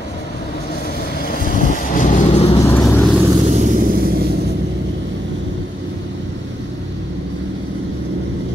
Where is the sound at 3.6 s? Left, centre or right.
Right.